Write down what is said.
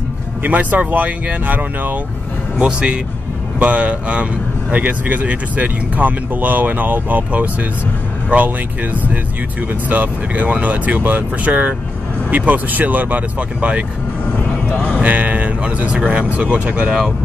He might start vlogging again. I don't know. We'll see. But I guess if you guys are interested, you can comment below and I'll post his, or I'll link his YouTube and stuff if you guys want to know that too. But for sure, he posts a shitload about his fucking bike and on his Instagram, so go check that out.